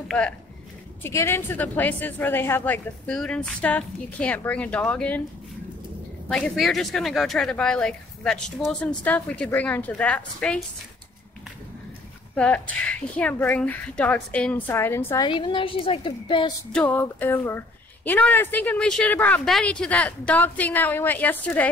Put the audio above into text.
But to get into the places where they have like the food and stuff, you can't bring a dog in. Like if we were just gonna go try to buy like vegetables and stuff, we could bring her into that space. But you can't bring dogs inside, even though she's like the best dog ever. You know what I was thinking? We should have brought Betty to that dog thing that we went yesterday.